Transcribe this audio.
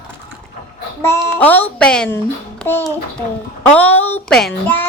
Open. Open.